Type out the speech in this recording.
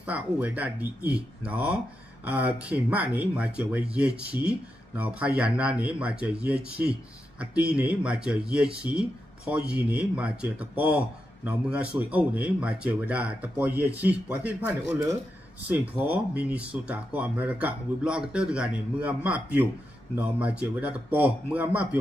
သၣ်အိၣ်ဝဲဒၣ်ဒ်အံၤ ခ့မးန့ၣ် မၤစၢၤဝဲ 50, ဖါယၤနါန့ၣ် မၤစၢၤ 50, အတံန့ၣ် မၤစၢၤ 50, ဖီယံၤန့ၣ် မၤစၢၤတပီ, မုၢ်ဂၤစွ့အိၣ်န့ၣ် မၤစၢၤဝဲဒၣ်တပီ 50, ပှၤသ့ၣ်တဖၣ်န့ၣ်အိၣ်လၢ Saint Paul, Minnesota ကီၢ်အမဲရကၤ, ဝံၤဘျီအကတၢၢ်တဂၤန့ၣ် မုၢ်ဂၤမၢ်ပၠိ မၤစၢၤဝဲဒၣ်တပီ, မုၢ်ဂၤမၢ်ပၠိ